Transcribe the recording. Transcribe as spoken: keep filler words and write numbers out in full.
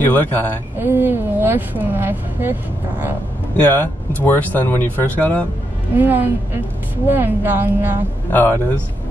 You look high. It's even worse when I first got up. Yeah, it's worse than when you first got up? No, it's slowing down now. Oh, it is?